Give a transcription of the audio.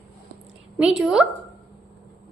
Mithu.